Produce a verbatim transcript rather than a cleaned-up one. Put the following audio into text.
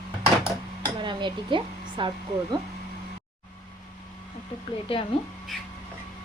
এবার আমি এটিকে সার্ভ করব। একটা প্লেটে আমি।